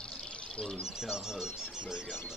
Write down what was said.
Brun kärrhök flygande.